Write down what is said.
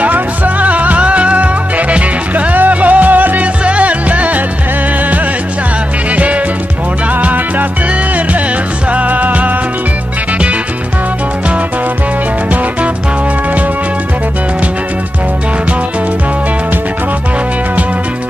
ከሆድ ዘለቀች ሆና እንዳትረሳ።